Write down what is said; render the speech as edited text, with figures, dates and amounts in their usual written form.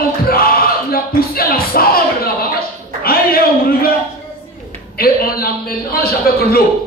On prend la poussière, la cendre de la vache et on la mélange avec l'eau.